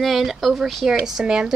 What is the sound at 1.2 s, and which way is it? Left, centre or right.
Speech, right.